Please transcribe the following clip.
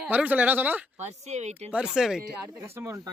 மறுபடியும் சொல்ல, என்ன சொன்னா? பர்ஸே வெயிட். பர்ஸே வெயிட். கஸ்டமர்.